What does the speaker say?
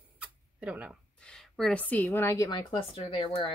I don't know. We're going to see when I get my cluster there where I